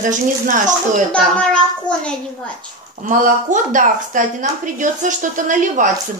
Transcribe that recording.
Даже не знаю, что это. Туда молоко наливать. Молоко, да, кстати, нам придется что-то наливать сюда.